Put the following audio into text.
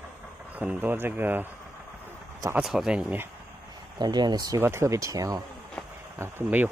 很多这个杂草在里面，但这样的西瓜特别甜哦，都没有。